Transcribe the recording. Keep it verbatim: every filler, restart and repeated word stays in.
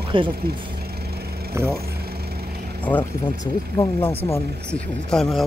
Relativ rar. Aber auch die Franzosen fangen langsam an, sich Oldtimer.